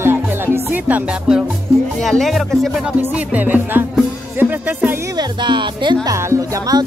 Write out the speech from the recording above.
Que la visitan, ¿verdad? Pero me alegro que siempre nos visite, ¿verdad? Siempre estés ahí, ¿verdad? Atenta a los llamados.